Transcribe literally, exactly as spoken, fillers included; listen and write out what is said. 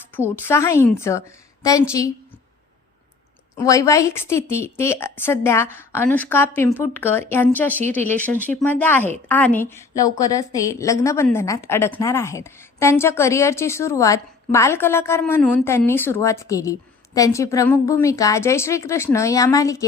फूट सहा इंच. त्यांची वैवाहिक स्थिती, ते सध्या अनुष्का पिंपुटकर यांच्याशी रिलेशनशिपमध्ये आहेत आणि लवकरच ते लग्नबंधनात अडकणार आहेत. त्यांच्या करिअरची सुरुवात बालकलाकार म्हणून त्यांनी सुरुवात केली. त्यांची प्रमुख भूमिका जय श्रीकृष्ण या मालिकेत.